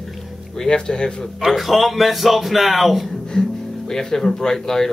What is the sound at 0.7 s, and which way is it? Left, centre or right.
Speech, centre.